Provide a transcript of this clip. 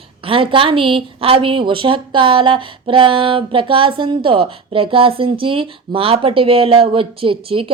కానీ అవి ఉషఃకాల ప్రకాశంతో ప్రకాశించి మాపటి వేళ వచ్చే చీకటి.